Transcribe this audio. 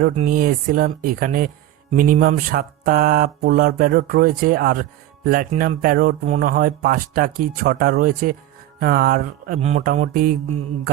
নিয়ে এসেছিলাম। এখানে মিনিমাম 7টা পোলার প্যারট রয়েছে, আর প্ল্যাটিনাম প্যারট মনে হয় 5টা কি 6টা রয়েছে। আর মোটামুটি।